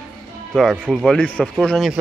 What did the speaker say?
Так, футболистов тоже не